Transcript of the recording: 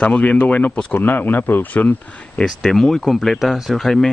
Estamos viendo, bueno, pues con una producción muy completa, señor Jaime.